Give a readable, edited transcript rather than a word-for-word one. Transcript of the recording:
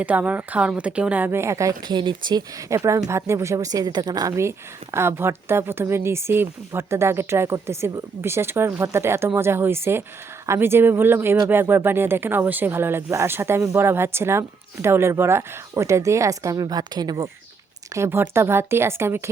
তো আমার খাওয়ার মতো কেউ না, আমি একাই খেয়ে নিচ্ছি। এরপর আমি ভাত নিয়ে বসে বসে, এই যে দেখেন আমি ভর্তা প্রথমে নিছি, ভর্তা দিয়ে আগে ট্রাই করতেছি। বিশ্বাস করেন ভর্তাটা এত মজা হয়েছে, আমি যেভাবে বললাম এভাবে একবার বানিয়ে দেখেন, অবশ্যই ভালো লাগবে। আর সাথে আমি বড়া ভাজছিলাম, ডাউলের বড়া, ওইটা দিয়ে আজকে আমি ভাত খেয়ে নেবো। এই ভর্তা ভাতই আজকে আমি খেয়ে।